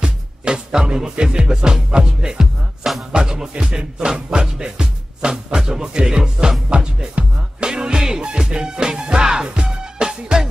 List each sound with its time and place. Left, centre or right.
0.0 s music: right